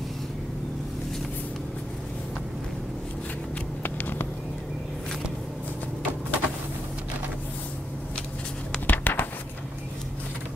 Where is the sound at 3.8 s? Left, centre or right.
Left.